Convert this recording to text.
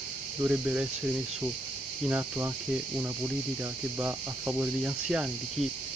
Dovrebbe essere messo in atto anche una politica che va a favore degli anziani, di chi